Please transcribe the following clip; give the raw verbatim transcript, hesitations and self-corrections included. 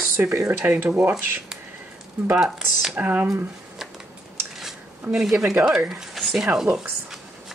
Super irritating to watch, but um, I'm gonna give it a go, see how it looks.